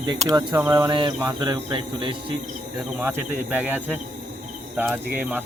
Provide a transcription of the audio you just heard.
দেখতে পাচ্ছ আমরা মানে মাছ ধরে প্রায় চলে এসেছি। দেখো মাছ এতে ব্যাগে আছে। তা আজকে মাছ।